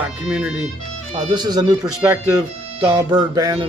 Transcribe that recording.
Community. This is a new perspective, Donald Byrd Band.